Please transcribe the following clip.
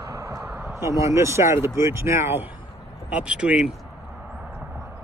I'm on this side of the bridge now, upstream.